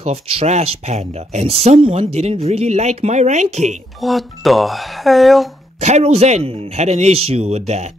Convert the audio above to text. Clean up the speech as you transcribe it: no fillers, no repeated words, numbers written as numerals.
Of Trash Panda, and someone didn't really like my ranking. What the hell? Kairozen had an issue with that.